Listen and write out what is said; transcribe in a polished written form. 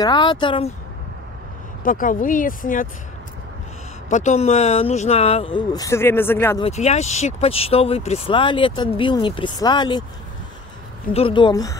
Оператором, пока выяснят. Потом нужно все время заглядывать в ящик почтовый, прислали этот bill, не прислали. Дурдом.